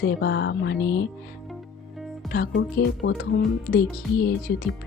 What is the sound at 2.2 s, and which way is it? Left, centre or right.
Speech, left.